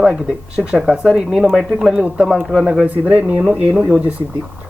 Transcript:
ಆಗಿದೆ. ಶಿಕ್ಷಕ: ಸರಿ, ನೀನು ಮೆಟ್ರಿಕ್ನಲ್ಲಿ ಉತ್ತಮ ಅಂಕಗಳನ್ನು ಗಳಿಸಿದರೆ ನೀನು ಏನು ಯೋಜಿಸಿದ್ದಿ?